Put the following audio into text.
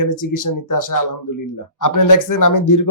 এখানে চিকিৎসা নিতে আসে, আলহামদুলিল্লাহ। আপনি লেখছেন, আমি দীর্ঘ